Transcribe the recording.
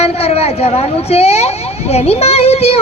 કરવા જવાનું છે તેની માહિતી.